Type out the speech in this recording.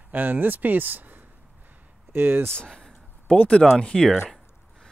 And this piece is bolted on here.